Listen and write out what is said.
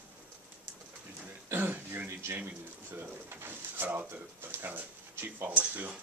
You're gonna need Jamie to cut out the kind of cheap falls too.